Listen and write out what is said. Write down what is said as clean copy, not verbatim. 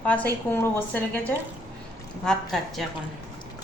পাশেই কুমড়ো বসে রেখেছে, ভাত খাচ্ছে এখন।